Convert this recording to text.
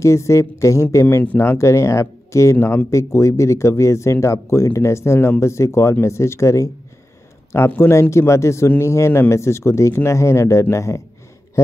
से कहीं पेमेंट ना करें। ऐप के नाम पे कोई भी रिकवरी एजेंट आपको इंटरनेशनल नंबर से कॉल मैसेज करें, आपको ना इनकी बातें सुननी है, ना मैसेज को देखना है, ना डरना है।